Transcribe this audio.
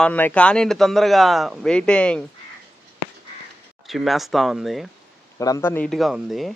ఉన్నాయి. కానివ్వండి తొందరగా, వెయిటింగ్. చిమ్మేస్తా ఉంది. ఇక్కడంతా నీట్గా ఉంది.